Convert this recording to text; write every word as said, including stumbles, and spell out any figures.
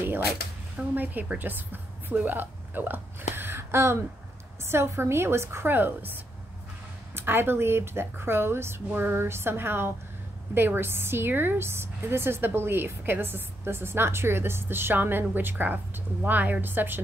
Like, oh, my paper just flew out. Oh well. Um, so for me, it was crows. I believed that crows were somehow, they were seers. This is the belief. Okay, this is, this is not true. This is the shaman witchcraft lie or deception.